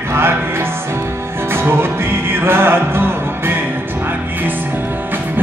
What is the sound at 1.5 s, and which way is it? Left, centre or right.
Music, right.